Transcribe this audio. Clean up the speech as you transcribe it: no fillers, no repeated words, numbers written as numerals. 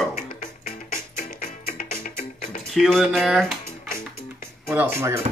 Some tequila in there. What else am I going to